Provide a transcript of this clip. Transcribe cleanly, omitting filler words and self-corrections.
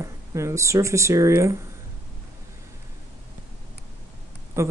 Now the surface area of a